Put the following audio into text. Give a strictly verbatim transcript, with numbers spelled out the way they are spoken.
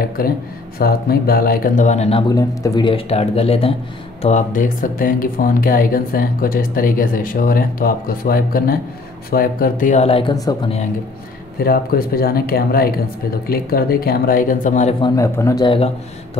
करें, साथ में बेल आइकन दबाना ना भूलें। तो वीडियो स्टार्ट कर लेते हैं। तो आप देख सकते हैं कि फ़ोन के आइकन्स हैं कुछ इस तरीके से शो हो रहे हैं। तो आपको स्वाइप करना है, स्वाइप करते ही all icons open हो जाएंगे। फिर आपको इस पर जाना है कैमरा आइकन्स पे, तो क्लिक कर दे, कैमरा आइकन्स हमारे फ़ोन में ओपन हो जाएगा। तो।